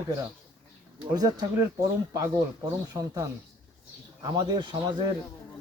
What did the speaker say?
লোকেরা হরিচাঁদ ঠাকুরের পরম পাগল, পরম সন্তান, আমাদের সমাজের।